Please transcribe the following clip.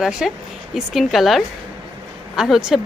আসে, skin colour আর হচ্ছে।